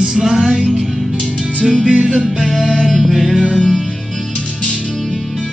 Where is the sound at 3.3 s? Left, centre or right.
Right.